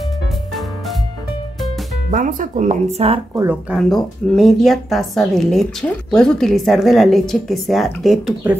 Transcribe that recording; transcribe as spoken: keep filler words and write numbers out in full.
Vamos a comenzar colocando media taza de leche. Puedes utilizar de la leche que sea de tu preferencia.